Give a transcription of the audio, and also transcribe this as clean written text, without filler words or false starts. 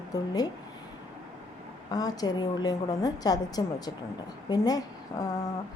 വെളുത്തുള്ളി, ആ ചെറിയ ഉള്ളിയും കൂടെ ഒന്ന് ചതച്ചും വെച്ചിട്ടുണ്ട്. പിന്നെ.